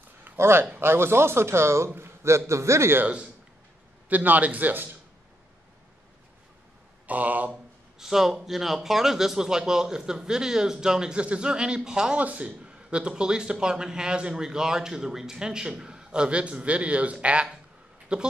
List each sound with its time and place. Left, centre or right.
0.4 s a man's voice: right
4.1 s a man's voice: right
7.1 s a man's voice: right
8.0 s speech: centre
12.2 s speech: right